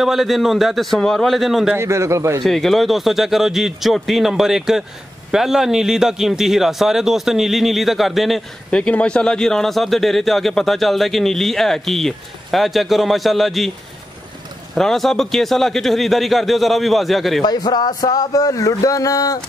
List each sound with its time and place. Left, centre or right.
0.0 s a man's voice: centre
1.8 s a man's voice: right
2.4 s a man's voice: centre
8.6 s a man's voice: centre
14.8 s a man's voice: centre
17.4 s speech: left